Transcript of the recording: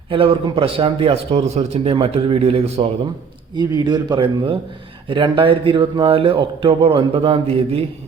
എല്ലാവർക്കും പ്രശാന്തി അസ്ട്രോ റിസർച്ചിന്റെ മറ്റൊരു വീഡിയോയിലേക്ക് സ്വാഗതം. ഈ വീഡിയോയിൽ പറയുന്നത് 2024 ഒക്ടോബർ 9-ാം തീയതി.